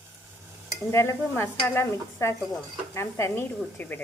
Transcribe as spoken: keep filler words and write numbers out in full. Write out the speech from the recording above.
இந்த அளவு மசாலா மிக்ஸ் ஆகவும் நாம் தண்ணீர் ஊற்றிவிட.